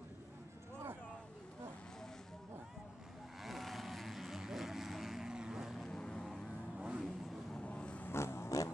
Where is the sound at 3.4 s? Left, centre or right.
Centre.